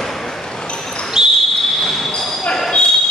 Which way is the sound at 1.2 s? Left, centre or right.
Right.